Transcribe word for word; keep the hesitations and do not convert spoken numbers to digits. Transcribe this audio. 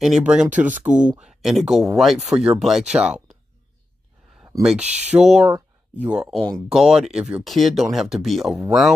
and they bring them to the school and they go right for your black child. Make sure you are on guard if your kid don't have to be around.